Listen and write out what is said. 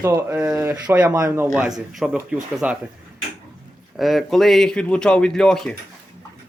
То що я маю на увазі, що би хотів сказати? Коли я їх відлучав від льохи,